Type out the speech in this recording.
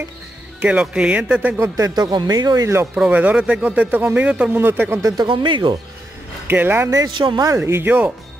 que los clientes estén contentos conmigo y los proveedores estén contentos conmigo y todo el mundo esté contento conmigo. Que la han hecho mal y yo.